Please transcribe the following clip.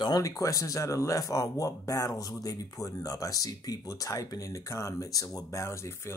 The only questions that are left are what battles will they be putting up? I see people typing in the comments of what battles they feel.